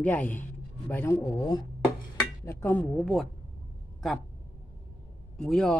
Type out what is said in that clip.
ใหญ่ใบทองโอ แล้วก็หมูบด กับ หมูยอ